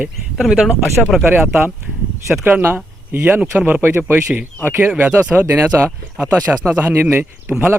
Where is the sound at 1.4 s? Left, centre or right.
Right.